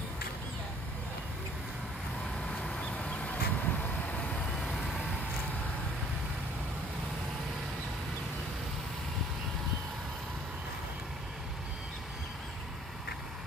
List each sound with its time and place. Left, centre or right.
2.4 s vehicle: centre
2.9 s a sound: left
4.1 s vehicle: left
4.6 s vehicle: centre